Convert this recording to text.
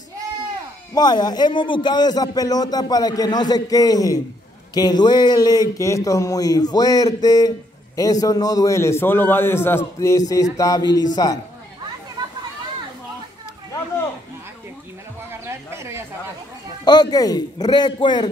Vaya, hemos buscado esas pelotas para que no se quejen, que duele, que esto es muy fuerte. Eso no duele, solo va a desestabilizar. Ok, recuerden.